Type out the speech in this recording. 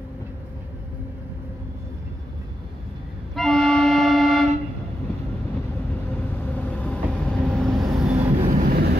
(no speech)